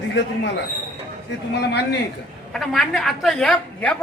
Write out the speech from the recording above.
दिलं तुम्हाला, ते तुम्हाला मान्य आहे का? आता मान्य आता या.